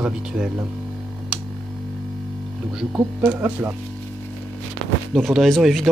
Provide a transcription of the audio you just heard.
Habituelle. Donc je coupe, hop là. Donc pour des raisons évidentes.